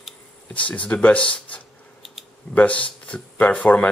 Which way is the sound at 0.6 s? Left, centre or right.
Left.